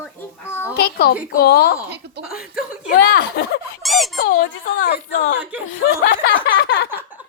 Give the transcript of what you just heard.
케이크 없고. 케이크 또. 뭐야? 케이크 어디서 나왔어?